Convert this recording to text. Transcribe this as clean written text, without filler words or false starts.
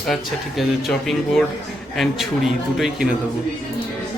আচ্ছা ঠিক আছে, chopping board and ছুরি দুটোই কিনে দেবো।